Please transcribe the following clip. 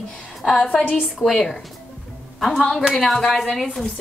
Fudgy Square. I'm hungry now, guys. I need some